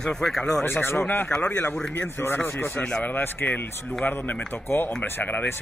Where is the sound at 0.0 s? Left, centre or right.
Centre.